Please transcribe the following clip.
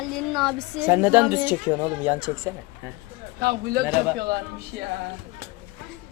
Ali'nin abisi. Sen neden düz çekiyorsun oğlum? Yan çeksene. Heh. Ya vlog Merhaba. yapıyorlarmış ya.